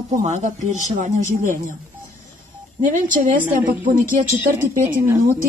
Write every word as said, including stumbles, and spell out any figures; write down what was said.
Pomaga pri reševanju življenja. Ne vem, če veste, ampak po nekje četrti, peti minuti.